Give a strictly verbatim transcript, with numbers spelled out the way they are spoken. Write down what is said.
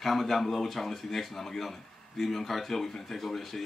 Comment down below what y'all want to see next, and I'm gonna get on it. D B on Cartel, we finna take over that shit.